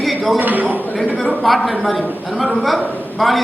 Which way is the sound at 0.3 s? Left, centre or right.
Right.